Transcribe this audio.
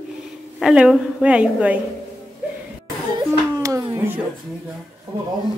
Hello, where are you going?